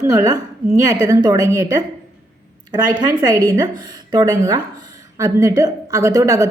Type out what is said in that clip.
നിന്നുള്ള ഇങ്ങേ അറ്റത്തുനിന്ന് തുടങ്ങിയിട്ട് റൈറ്റ് ഹാൻഡ് സൈഡിൽ നിന്ന് തുടങ്ങുക. എന്നിട്ട് അകത്തോട്ട്.